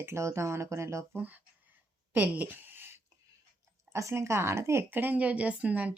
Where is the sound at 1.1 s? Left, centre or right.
Right.